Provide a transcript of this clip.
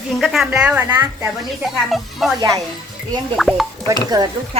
จริงก็ทำแล้วอะนะ แต่วันนี้จะทำหม้อใหญ่เลี้ยงเด็กๆวันเกิดลูกชาย